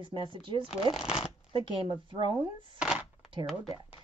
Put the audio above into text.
Messages with the Game of Thrones Tarot deck.